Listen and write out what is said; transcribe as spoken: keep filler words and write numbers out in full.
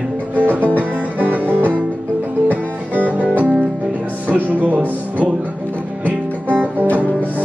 Я слышу голос твой.